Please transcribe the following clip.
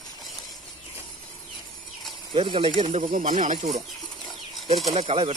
வேர்க்கடலைக்கு ரெண்டு பக்கம் மண்ணை அணைச்சி விடும். வேர்க்கடலை களை.